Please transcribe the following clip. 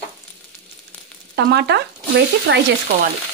టమాటా వేసి ఫ్రై చేసుకోవాలి.